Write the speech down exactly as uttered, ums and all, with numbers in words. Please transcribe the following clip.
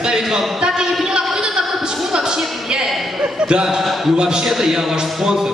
Представить вам. Так, я не поняла, кто это такой, почему он вообще объявляет? Да, ну вообще-то я ваш спонсор.